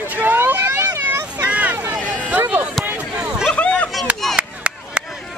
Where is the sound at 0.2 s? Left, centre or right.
Right.